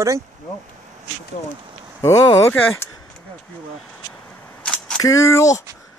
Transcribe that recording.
No, keep it going. Oh, okay. I got a few left. Cool.